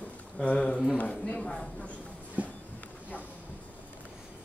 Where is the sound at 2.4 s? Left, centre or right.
Right.